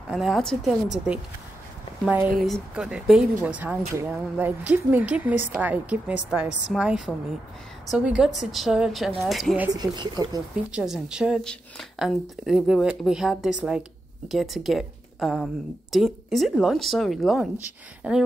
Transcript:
And I had to tell him to take. My baby was hungry, and I'm like, give me style, give me style, smile for me. So we got to church, and we had to take a couple of pictures in church, and we had this like get to get is it lunch? Sorry, lunch. And